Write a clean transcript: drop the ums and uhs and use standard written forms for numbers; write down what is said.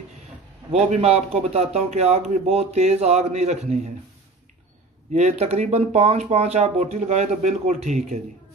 वो भी मैं आपको बताता हूँ कि आग भी बहुत तेज़ आग नहीं रखनी है। ये तकरीबन 5-5 आप बोटी लगाए तो बिल्कुल ठीक है जी।